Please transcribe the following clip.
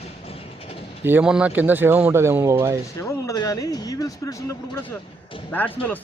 ఏమన్నా కింద శవం ఉంటుందేమో బాబాయ్. శవం ఉండదు కానీ ఈవిల్ స్పిరిట్స్ ఉన్నప్పుడు కూడా బ్యాడ్ స్మెల్ వస్తుంది.